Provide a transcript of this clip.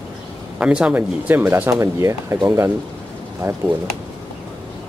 下面三分二，即係唔係打三分二咧，係講緊打一半咯。